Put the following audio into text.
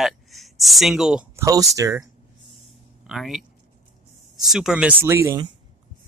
Single poster. All right. Super misleading.